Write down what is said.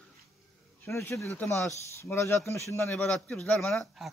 Shuning uchun iltimos, murojaatimiz shundan iboratki, bizlar mana.